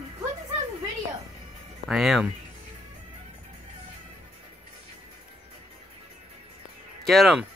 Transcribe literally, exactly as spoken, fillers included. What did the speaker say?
Put this on the video. I am. Get him!